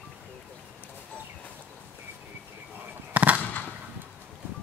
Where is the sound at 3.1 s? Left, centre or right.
Right.